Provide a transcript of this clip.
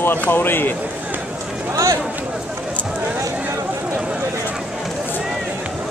صور فورية.